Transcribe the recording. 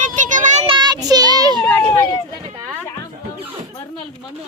இடத்துக்கு வந்தாச்சு.